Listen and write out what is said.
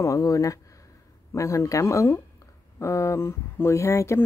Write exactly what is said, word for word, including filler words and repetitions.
Mọi người nè, màn hình cảm ứng uh, mười hai chấm.